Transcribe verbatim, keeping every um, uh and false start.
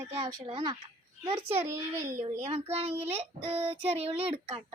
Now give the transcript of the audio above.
ഇതൊക്കെ ആവശ്യമുള്ളത് നോക്കാം. ഇതൊരു ചെറിയൊരു വെല്ലുള്ളി, നമുക്ക് വേണമെങ്കിൽ ചെറിയ ഉള്ളി എടുക്കാം കേട്ടോ.